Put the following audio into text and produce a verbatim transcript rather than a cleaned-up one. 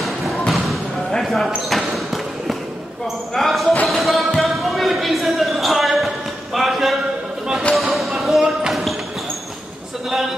Kom, na het schot aan de buitenkant, onmiddellijk inzetten en het. Maken, maar door, maar door. Zet de lijn.